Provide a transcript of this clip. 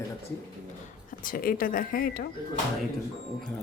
দেখাচ্ছি। আচ্ছা, এটা দেখাই, এটা। হ্যাঁ, এটা ওখানে।